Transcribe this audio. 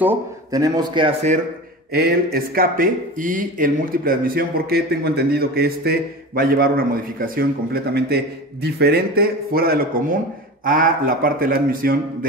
Tenemos que hacer el escape y el múltiple de admisión porque tengo entendido que este va a llevar una modificación completamente diferente, fuera de lo común, a la parte de la admisión.